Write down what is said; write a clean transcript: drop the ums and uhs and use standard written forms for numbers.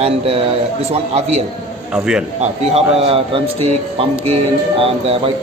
And this one avial. Avial. We have a drumstick, pumpkin, and white.